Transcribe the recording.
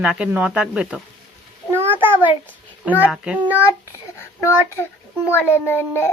নাকের নথ আঁকবে তো? নট আবার কি? ওই নাকের? Not not বলে না।